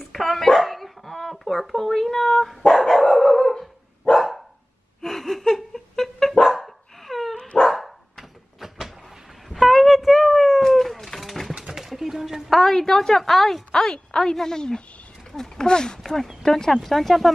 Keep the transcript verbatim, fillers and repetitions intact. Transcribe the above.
Coming. Oh, poor Paulina. How are you doing? Okay, don't jump. Ollie, don't jump. Ollie, Ollie, Ollie, no, no, no. Come on, come on. Don't jump. Don't jump on.